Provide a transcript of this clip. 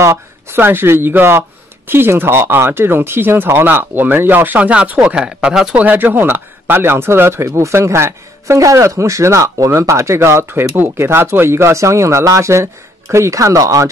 算是一个梯形槽啊。这种梯形槽呢，我们要上下错开，把它错开之后呢，把两侧的腿部分开。分开的同时呢，我们把这个腿部给它做一个相应的拉伸。可以看到啊。